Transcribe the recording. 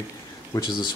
which is a